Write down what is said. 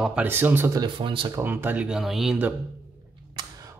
Ela apareceu no seu telefone, só que ela não está ligando ainda.